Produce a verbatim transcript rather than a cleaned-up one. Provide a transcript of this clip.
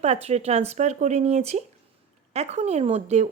পাত্রে ট্রান্সফার করে নিয়েছি। এখন এর মধ্যে।